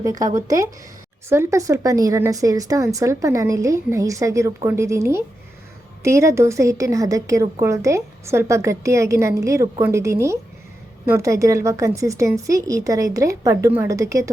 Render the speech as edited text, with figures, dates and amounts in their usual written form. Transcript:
ಬೇಕಾಗುತ್ತೆ. ಸ್ವಲ್ಪ ಸ್ವಲ್ಪ ನೀರನ್ನು ಸೇರಿಸ್ತಾ ಒಂದು ಸ್ವಲ್ಪ ನಾನಿಲ್ಲಿ ನೈಸಾಗಿ ರುಬ್ಕೊಂಡಿದ್ದೀನಿ. ತೀರಾ ದೋಸೆ ಹಿಟ್ಟಿನ ಹದಕ್ಕೆ ರುಬ್ಕೊಳ್ಳೋದೆ ಸ್ವಲ್ಪ ಗಟ್ಟಿಯಾಗಿ ನಾನಿಲ್ಲಿ ರುಬ್ಕೊಂಡಿದ್ದೀನಿ. ನೋಡ್ತಾ ಇದ್ದೀರಲ್ವ, ಕನ್ಸಿಸ್ಟೆನ್ಸಿ ಈ ಥರ ಇದ್ದರೆ ಪಡ್ಡು ಮಾಡೋದಕ್ಕೆ.